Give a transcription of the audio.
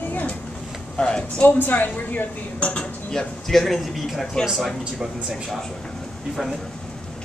Yeah. All right. Oh, I'm sorry, and we're here at the Red Martini. Yep. So you guys are gonna need to be kind of close so I can get you both in the same shot. Be friendly.